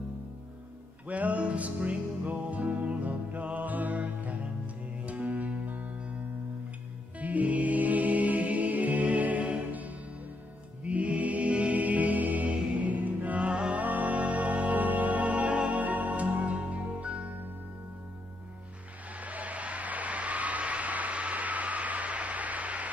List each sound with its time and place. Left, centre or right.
1.0 s music: right
7.2 s music: right
19.1 s a sound: right